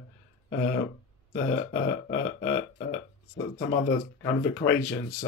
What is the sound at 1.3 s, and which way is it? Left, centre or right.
Burping, left.